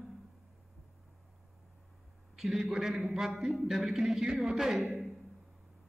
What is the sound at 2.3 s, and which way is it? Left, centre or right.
A man's voice, centre.